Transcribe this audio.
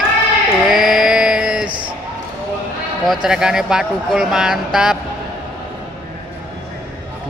Wis. Kocrekane Pak Tukul mantap.